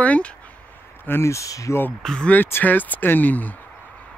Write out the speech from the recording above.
Friend and is your greatest enemy.